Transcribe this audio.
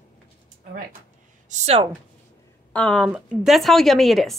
All right. So that's how yummy it is.